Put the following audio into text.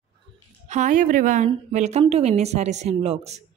Hi everyone, welcome to Vinny Sarees and Vlogs.